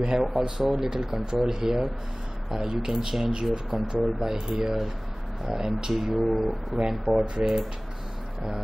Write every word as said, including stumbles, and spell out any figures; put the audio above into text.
You have also little control here. Uh, you can change your control by here, uh, M T U, W A N port rate, uh,